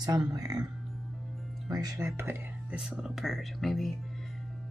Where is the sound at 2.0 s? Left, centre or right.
Right.